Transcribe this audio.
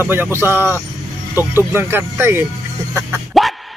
Sabay ako sa tugtog ng kanta eh. What?